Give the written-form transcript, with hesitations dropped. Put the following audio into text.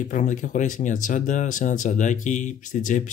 Πραγματικά χωράει σε μια τσάντα, σε ένα τσαντάκι, στην τσέπη.